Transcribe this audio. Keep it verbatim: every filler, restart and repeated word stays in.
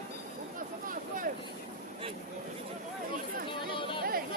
Un paso más, pues.